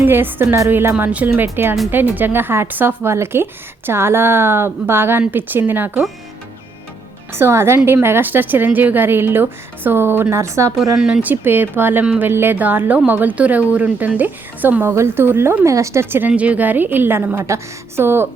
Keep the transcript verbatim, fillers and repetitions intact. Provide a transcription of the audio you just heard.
చేస్తున్నారు ఇలా మనుషులను పెట్టి అంటే నిజంగా హ్యాట్స్ ఆఫ్ వాళ్ళకి. చాలా బాగా అనిపించింది నాకు. సో అదండి మెగాస్టార్ చిరంజీవి గారి ఇల్లు. సో నర్సాపురం నుంచి పేరుపాలెం వెళ్ళే దారిలో మొగల్తూరు ఊరు ఉంటుంది. సో మొగల్తూరులో మెగాస్టార్ చిరంజీవి గారి ఇల్లు అనమాట. సో.